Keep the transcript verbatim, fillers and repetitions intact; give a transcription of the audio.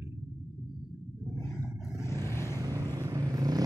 (no speech)